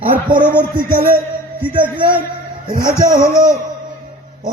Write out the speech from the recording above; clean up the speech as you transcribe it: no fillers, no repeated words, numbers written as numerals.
আর পরবর্তীকালে কি দেখলেন? রাজা হলো।